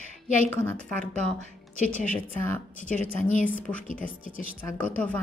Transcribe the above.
Jajko na twardo, ciecierzyca. Ciecierzyca nie jest z puszki, to jest ciecierzyca gotowa.